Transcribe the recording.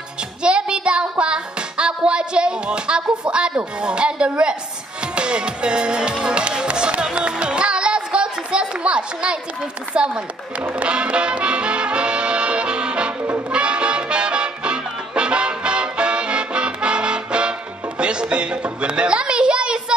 J.B. Dankwa, Akwaje, Akufo-Addo, and the rest. Now let's go to 6 March 1957. This day will never. Let me hear you say.